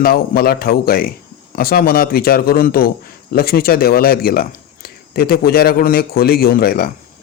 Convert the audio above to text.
नाव मला ठाऊक आहे, असा मनात विचार करून तो लक्ष्मीच्या देवालयात गेला. तेथे पुजाऱ्याकडून एक खोली घेऊन राहिला.